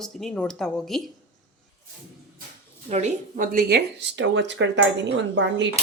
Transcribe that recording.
ತೋರಿಸ್ತೀನಿ, ನೋಡ್ತಾ ಹೋಗಿ. ನೋಡಿ, ಮೊದಲಿಗೆ ಸ್ಟವ್ ಹಚ್ಕೊಳ್ತಾ ಇದ್ದೀನಿ. ಒಂದು ಬಾಣಲಿ.